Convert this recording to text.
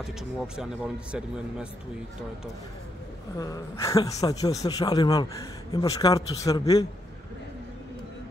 Statičan uopšte, ja ne volim da sedim u jednom mestu i to je to. Sad ću da se šalim malo. Imaš kartu Srbije.